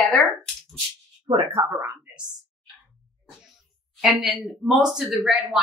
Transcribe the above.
Put a cover on this. And then most of the red wine.